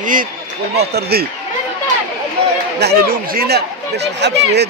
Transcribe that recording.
والمعترضين. نحن اليوم جينا باش نحبسوا هذه.